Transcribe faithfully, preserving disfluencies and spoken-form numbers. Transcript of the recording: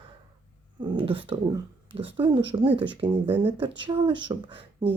Достойно. Достойно, щоб ниточки ніде не торчали, щоб.